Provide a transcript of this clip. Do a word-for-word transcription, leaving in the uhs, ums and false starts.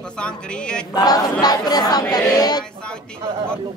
ព្រះសង្ឃរាជ ដល់សម្ដេចព្រះសង្ឃរាជ សោយទីវង្គត។